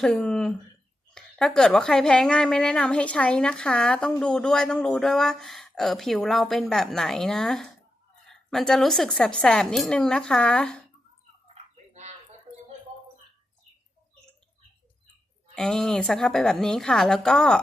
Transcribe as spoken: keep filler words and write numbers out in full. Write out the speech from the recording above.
คลึง ถ้าเกิดว่าใครแพ้ง่ายไม่แนะนำให้ใช้นะคะ ต้องดูด้วยต้องรู้ด้วยว่าเออผิวเราเป็นแบบไหนนะ มันจะรู้สึกแสบๆนิดนึงนะคะ เอ้สครับไปแบบนี้ค่ะ แล้วก็